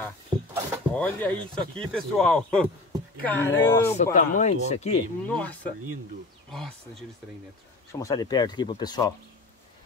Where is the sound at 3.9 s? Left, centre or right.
Left.